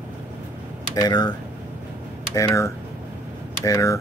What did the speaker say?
Enter, enter, enter.